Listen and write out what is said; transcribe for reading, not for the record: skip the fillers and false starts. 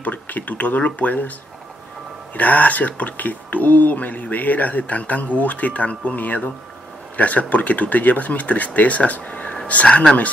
Porque tú todo lo puedes. Gracias porque tú me liberas de tanta angustia y tanto miedo. Gracias porque tú te llevas mis tristezas. Sáname,